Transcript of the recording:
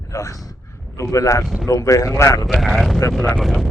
เดี๋ยว ลงไปข้างล่างหรือไปหาเติมพลังก่อนครับ